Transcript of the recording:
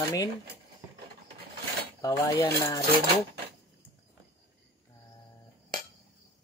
Namin. Pawayan na adobo.